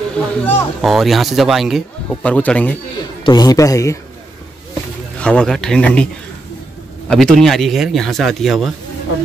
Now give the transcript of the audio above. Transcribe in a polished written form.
और यहाँ से जब आएंगे ऊपर को चढ़ेंगे तो यहीं पे है ये हवा का ठंडी ठंडी, अभी तो नहीं आ रही है, खैर यहाँ से आती है हवा।